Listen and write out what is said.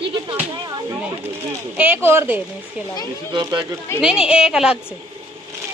एक और दे दें इसके अलावा। इसी तरह पैकेट? नहीं, एक अलग से।